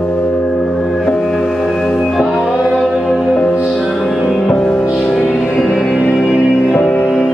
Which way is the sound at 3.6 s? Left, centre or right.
Centre.